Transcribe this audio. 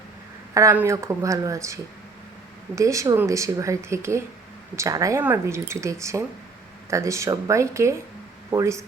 আর আমিও খুব ভালো আছি। দেশ এবং দেশের বাইরে থেকে যারাই আমার ভিডিওটি দেখছেন তাদের সবাইকে।